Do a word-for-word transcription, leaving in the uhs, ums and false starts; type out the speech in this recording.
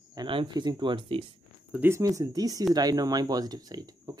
and I am facing towards this. So this means this is right now my positive side. Okay.